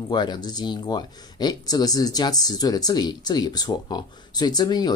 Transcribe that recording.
怪，两只精英怪，哎，这个是加词缀的，这个也不错哈。所以这边有。